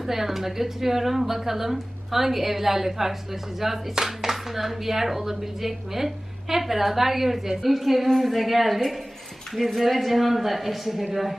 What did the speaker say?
Da yanımda götürüyorum. Bakalım hangi evlerle karşılaşacağız? İçimize sinen bir yer olabilecek mi? Hep beraber göreceğiz. İlk evimize geldik. Bizlere Cihan da eşlik ediyor.